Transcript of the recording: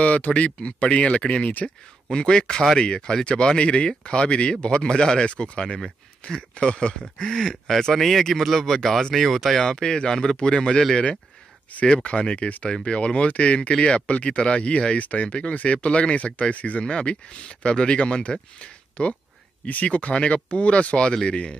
थोड़ी पड़ी हैं लकड़ियाँ नीचे, उनको ये खा रही है, खाली चबा नहीं रही है, खा भी रही है। बहुत मज़ा आ रहा है इसको खाने में। तो ऐसा नहीं है कि मतलब घास नहीं होता यहाँ पे, जानवर पूरे मज़े ले रहे हैं सेब खाने के इस टाइम पे। ऑलमोस्ट ये इनके लिए एप्पल की तरह ही है इस टाइम पे, क्योंकि सेब तो लग नहीं सकता इस सीज़न में, अभी फरवरी का मंथ है, तो इसी को खाने का पूरा स्वाद ले रही हैं।